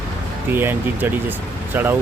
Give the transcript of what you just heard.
તે એન્જિન ચડી જશે, ચડાવવું.